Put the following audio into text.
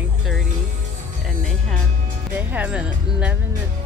9:30, and they have an 11.